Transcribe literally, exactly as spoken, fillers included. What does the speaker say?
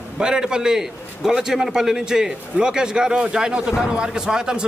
బైరెడ్డిపల్లి గొల్లచీమనపల్లి నుంచి లోకేష్ గారు జాయిన్ అవుతున్నారు. వారికి స్వాగతం.